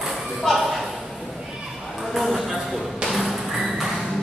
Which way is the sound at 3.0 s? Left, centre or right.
Centre.